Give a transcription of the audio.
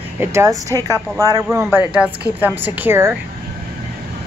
It does take up a lot of room, but it does keep them secure.